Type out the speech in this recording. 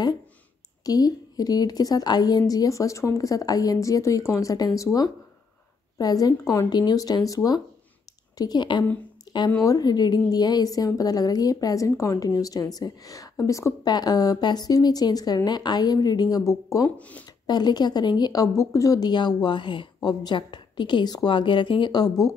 है कि रीड के साथ ING है, फर्स्ट फॉर्म के साथ ING है, तो ये कौन सा टेंस हुआ? Present continuous tense हुआ, ठीक है। एम और रीडिंग दिया है, इससे हमें पता लग रहा है कि ये present continuous tense है। अब इसको पैसिव में चेंज करना है। I am reading a book को पहले क्या करेंगे, अ बुक जो दिया हुआ है ऑब्जेक्ट, ठीक है, इसको आगे रखेंगे अ बुक।